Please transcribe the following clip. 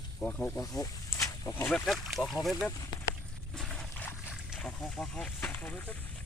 กอเขากอเขา กอเขาแวบแวบกอเขาแวบแวบ กอเขากอเขากอเขาแวบแวบ